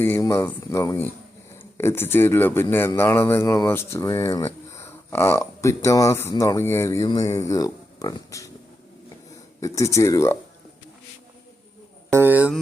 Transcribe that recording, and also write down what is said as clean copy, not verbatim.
ഈ മാസം തുടങ്ങി എത്തിച്ചേരില്ല. പിന്നെ എന്നാണ് നിങ്ങൾ മസ്റ്ററിങ് ചെയ്യുന്നത്? ആ പിറ്റേ മാസം തുടങ്ങിയായിരിക്കും നിങ്ങൾക്ക് പെൻഷൻ എത്തിച്ചേരുക.